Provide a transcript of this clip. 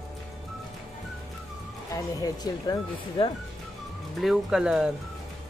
And here children, this is a blue color.